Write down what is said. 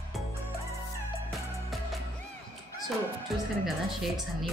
So చూసారు కదా shades అన్నీ.